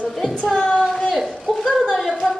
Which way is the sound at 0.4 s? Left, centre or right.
Centre.